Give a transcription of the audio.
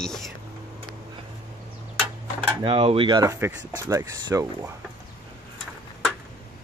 Now we gotta fix it like so.